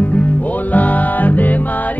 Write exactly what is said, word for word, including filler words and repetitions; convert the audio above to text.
O lar de Maria.